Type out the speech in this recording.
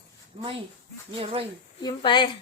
ไม่มีอะไร ยิ้มไป